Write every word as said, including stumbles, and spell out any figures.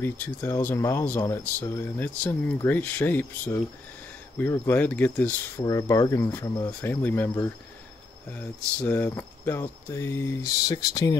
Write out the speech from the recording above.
Two thousand miles on it, so and it's in great shape, so we were glad to get this for a bargain from a family member. Uh, it's uh, about a sixteen.